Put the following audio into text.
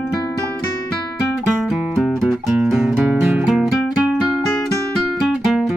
(no speech)